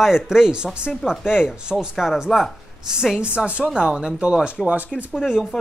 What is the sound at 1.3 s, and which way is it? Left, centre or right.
Speech, centre.